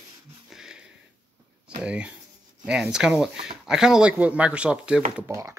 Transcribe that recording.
Say, man, it's kind of like, I kind of like what Microsoft did with the box.